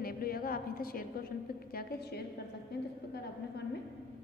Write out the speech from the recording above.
Enable हो जाएगा। आप यहाँ से शेयर के ऑप्शन पर जाके शेयर कर सकते हैं। तो इस प्रकार अपने फ़ोन में।